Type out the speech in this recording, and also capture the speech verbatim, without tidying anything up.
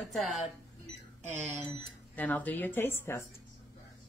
Dad, and then I'll do your taste test.